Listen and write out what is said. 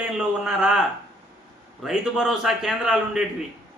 లైన్లో ఉన్నారా? రైతు భరోసా కేంద్రాలు ఉండేటివి.